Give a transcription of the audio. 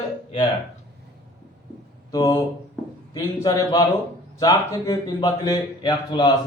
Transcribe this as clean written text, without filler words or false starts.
1। তো 3 4 12, 4 থেকে 3 বাদ দিলে 1 চলে আসে।